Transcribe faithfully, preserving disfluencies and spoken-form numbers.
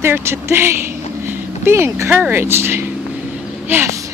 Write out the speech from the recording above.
There today, be encouraged. Yes.